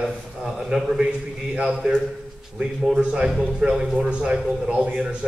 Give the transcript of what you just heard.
A number of HPD out there, lead motorcycle, trailing motorcycle at all the intersections.